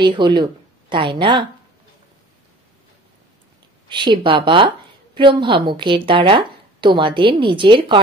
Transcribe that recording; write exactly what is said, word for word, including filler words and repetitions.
হল, তাই না? শিব বাবা ব্রহ্মামুখের দ্বারা তোমাদের নিজের।